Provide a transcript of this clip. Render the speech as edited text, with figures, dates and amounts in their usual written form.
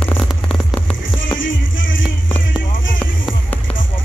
Mikono juu, mikono juu, mikono juu, mikono juu.